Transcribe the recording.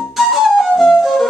(no speech)